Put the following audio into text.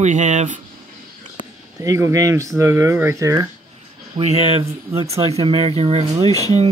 We have the Eagle Games logo right there. We have, looks like the American Revolution.